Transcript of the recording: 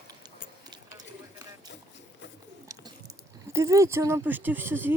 Дивіться, вона почти все з'їла.